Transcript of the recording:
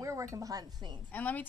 We're working behind the scenes. And let me